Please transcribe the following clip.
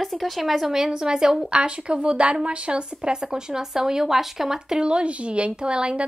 Assim que eu achei mais ou menos, mas eu acho que eu vou dar uma chance pra essa continuação e eu acho que é uma trilogia, então ela ainda